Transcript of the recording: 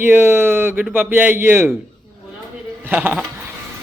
ગયો good puppy આવી ગયો.